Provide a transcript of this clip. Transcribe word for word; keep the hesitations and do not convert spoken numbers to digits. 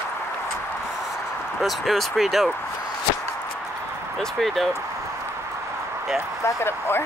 It was, it was pretty dope. It was pretty dope. Yeah. Back it up more.